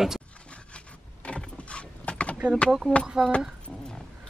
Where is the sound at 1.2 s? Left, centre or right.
Left.